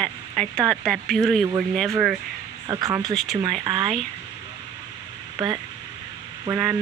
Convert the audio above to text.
I thought that beauty were never accomplished to my eye, but when I